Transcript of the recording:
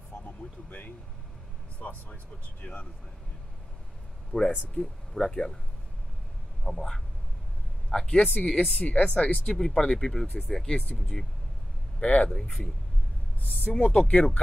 Forma muito bem situações cotidianas, né? Por essa aqui, por aquela. Vamos lá. Aqui, esse tipo de paralelepípedo que vocês têm aqui, esse tipo de pedra, enfim. Se o motoqueiro